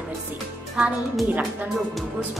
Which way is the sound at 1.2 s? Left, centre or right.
Right.